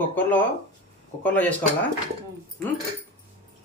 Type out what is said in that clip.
కుక్కర్లో చేసుకోవాలా?